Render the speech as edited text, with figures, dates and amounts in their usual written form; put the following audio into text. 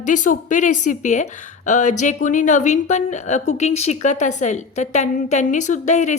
अगदी सोपी रेसिपी आहे. जे कोणी नवीन पण कुकिंग शिकत असेल तर त्यांनीसुद्धा ही.